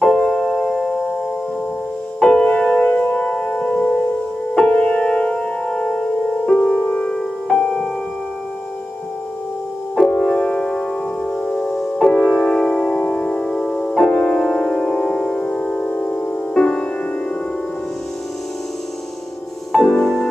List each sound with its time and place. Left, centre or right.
0.0 s music: centre
2.2 s music: centre
2.9 s music: left
7.2 s music: centre
9.9 s music: centre
13.8 s piano: centre
19.7 s music: centre